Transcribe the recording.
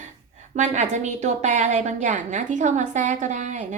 มันอาจจะมีตัวแปรอะไรบางอย่างนะที่เข้ามาแทรกก็ได้นะ